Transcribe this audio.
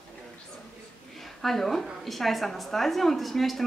Hallo, ich heiße Anastasia und ich möchte